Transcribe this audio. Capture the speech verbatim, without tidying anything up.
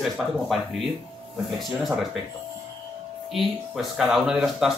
El espacio como para escribir reflexiones al respecto. Y pues cada una de las